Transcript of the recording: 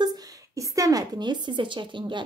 İstəmədiniz, sizə çətin gəlir.